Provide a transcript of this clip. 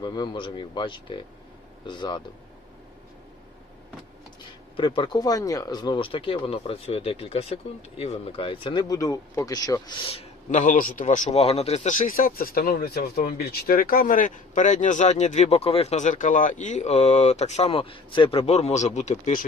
Ми можемо їх бачити ззаду. При паркуванні, знову ж таки, воно працює декілька секунд і вимикається. Не буду поки що наголошувати вашу увагу на 360. Це встановлюється в автомобіль 4 камери, передня, задня, дві бокових на зеркала. І так само цей прибор може бути пишуть.